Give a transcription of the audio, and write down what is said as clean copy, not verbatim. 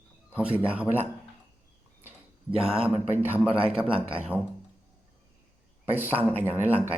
เฮาเสพยาเข้าไปละ ยามันไปทำอะไรกับร่างก๋ายเฮา ไปสั่งอะหยังในร่างก๋า